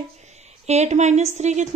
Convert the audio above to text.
8 minus 3 कितना?